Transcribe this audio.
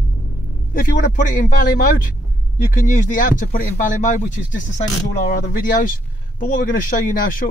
If you want to put it in valet mode, you can use the app to put it in valet mode, which is just the same as all our other videos. But what we're going to show you now shortly